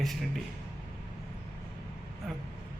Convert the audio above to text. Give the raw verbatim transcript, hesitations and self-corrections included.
Reddy.